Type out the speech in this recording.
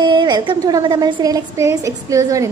Welcome to நம்ம Tamil serial express exclusive.